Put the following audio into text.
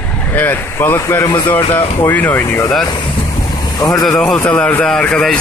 Evet, balıklarımız orada oyun oynuyorlar. Orada da oltalarda arkadaşlar.